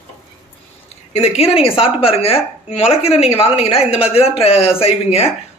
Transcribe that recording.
இந்த கீரை நீங்கள் சாப்பிட்டு பாருங்கள். முளைக்கீரை நீங்கள் வாங்கினீங்கன்னா இந்த மாதிரி தான் செய்வீங்க.